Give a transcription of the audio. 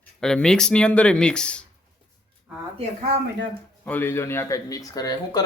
એટલે મિક્સ ની અંદર મિક્સ. હા, અત્યારે ખાવા માંડ્યા. ઓલી જો ની આ કંઈક મિક્સ કરે. શું કરે?